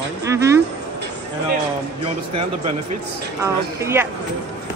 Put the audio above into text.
And you understand the benefits. Okay, yeah.